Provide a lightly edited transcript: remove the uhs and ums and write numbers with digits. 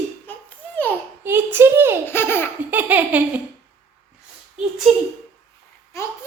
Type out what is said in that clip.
ഇച്ചിരി ഇച്ചിരി.